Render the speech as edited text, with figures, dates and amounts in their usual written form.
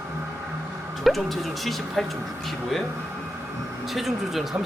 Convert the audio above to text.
적정 체중 78.6kg에 체중 조절.